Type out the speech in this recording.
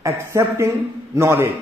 Accepting knowledge.